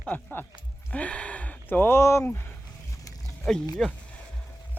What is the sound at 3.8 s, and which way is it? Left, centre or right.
Speech, centre.